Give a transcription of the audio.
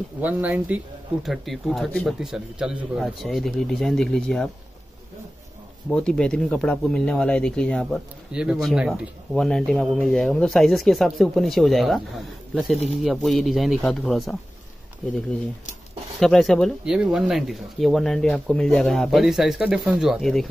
190, 230, 230, 32 40, 40 रुपये का डिफरेंस। अच्छा, ये देख लीजिए डिज़ाइन देख लीजिए आप, बहुत ही बेहतरीन कपड़ा आपको मिलने वाला है। देख लीजिए यहाँ पर ये भी बच्चियों का 190। 190 में आपको मिल जाएगा, मतलब साइजेस के हिसाब से ऊपर नीचे हो जाएगा। हाँ जी, हाँ जी, प्लस ये देख लीजिए, आपको ये डिज़ाइन दिखा दूँ थोड़ा सा, ये देख लीजिए। इसका प्राइस क्या बोले? ये भी 190 सर। ये 190 में आपको मिल जाएगा यहाँ पे। बड़ी साइज का डिफरेंस जो आता है ये देख। बस।